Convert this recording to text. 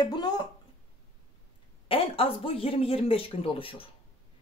Bunu en az bu 20-25 günde oluşur.